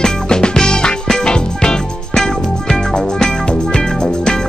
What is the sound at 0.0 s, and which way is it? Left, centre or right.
Music, centre.